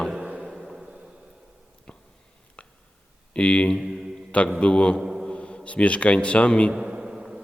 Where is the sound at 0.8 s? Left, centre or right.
Centre.